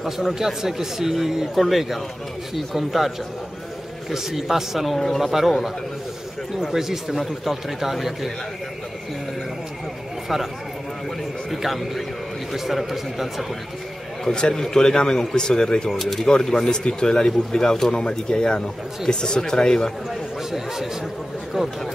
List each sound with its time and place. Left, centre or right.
0.3 s a man's voice: centre
4.1 s speech: centre
4.9 s speech: centre
5.2 s speech: centre
6.6 s a man's voice: centre
10.2 s speech: centre
11.5 s a man's voice: centre
14.2 s speech: left
16.0 s a man's voice: centre
16.3 s speech: centre
21.5 s speech: centre